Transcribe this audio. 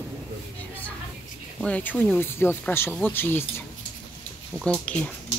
Ой, а что у него сидел, спрашивал? Вот же есть уголки.